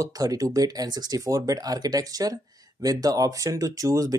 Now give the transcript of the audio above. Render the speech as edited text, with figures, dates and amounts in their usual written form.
32-bit and 64-bit architecture, with the option to choose